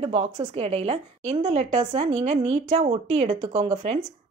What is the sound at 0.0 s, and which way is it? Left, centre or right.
A woman's voice, right.